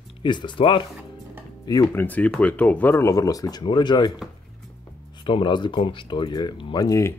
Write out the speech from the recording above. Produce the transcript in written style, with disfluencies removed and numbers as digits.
Ista stvar. I u principu je to vrlo, vrlo sličan uređaj, s tom razlikom što je manji.